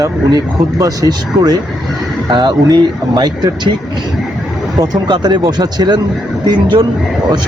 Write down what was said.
উনি খুতবা শেষ করে উনি মাইকটা ঠিক প্রথম কাতারে বসাচ্ছিলেন, তিনজন।